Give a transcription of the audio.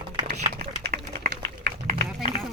Thank you so.